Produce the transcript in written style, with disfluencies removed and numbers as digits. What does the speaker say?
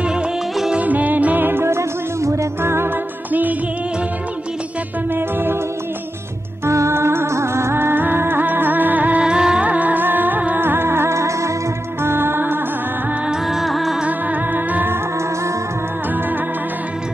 නෑ නෑ දොරගුළු මුරකාවල් මේගේ මිගිරි සැප මැවේ.